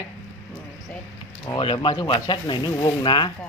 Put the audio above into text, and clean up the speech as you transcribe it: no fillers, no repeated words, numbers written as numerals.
เสร็จ อ๋อแล้วหมายถึงว่าเซตในหนึ่งวงนะ